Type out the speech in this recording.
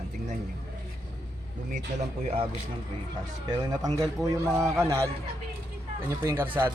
Tingnan nyo. Lumiit na lang po yung agos ng precast. Pero natanggal po yung mga kanal. Ganyan po yung karsada.